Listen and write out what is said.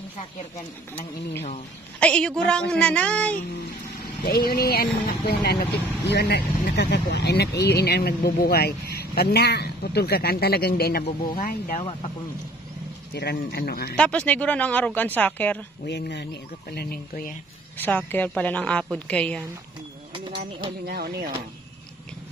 Sakir kan ng iniho. Ay, iyo gurang nanay. Kaya iyo ni ano mga kuya na ano, iyo na nakakakuha, ay iyo ini ang nagbubuhay. Pag naputol ka kan talagang dai nabubuhay, dawa pa kung tiran ano ah. Tapos, nay, gurano ang arog kan sakir? Uyan ngani, aga pala ning kuya. Sakir pala ng apod kayan. Iyo, ini ngani, uli nga, uli, oh.